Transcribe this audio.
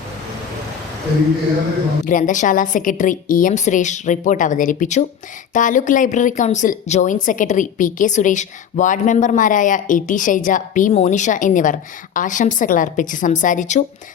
എനിക്കേറെ ഗ്രന്ഥശാല secretary EM Suresh report അവതരിപ്പിച്ചു. Taluk library council joint secretary PK Suresh, ward മെമ്പർമാരായ AT Shaija, P Monisha എന്നിവർ ആശംസകൾ അർപ്പിച്ച് സംസാരിച്ചു.